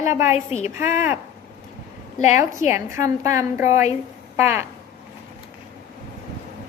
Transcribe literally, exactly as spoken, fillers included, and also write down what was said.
ระบายสีภาพ แล้วเขียนคำตามรอยประ